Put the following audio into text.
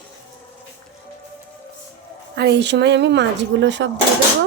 আর এই সময় আমি মাছগুলো সব দিয়ে দেবো।